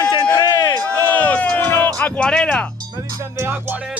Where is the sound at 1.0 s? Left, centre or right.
Left.